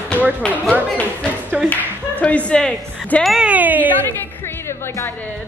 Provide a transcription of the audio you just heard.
4, 25, 26, 26. Dang! You got to get creative like I did.